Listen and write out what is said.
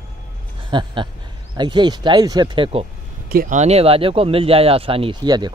ऐसे स्टाइल से फेंको कि आने वाले को मिल जाए आसानी से। यह देखो।